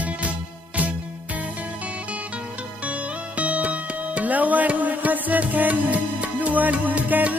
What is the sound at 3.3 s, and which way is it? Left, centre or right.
Music, right.